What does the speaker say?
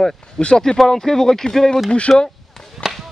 Vous sortez par l'entrée, vous récupérez votre bouchon.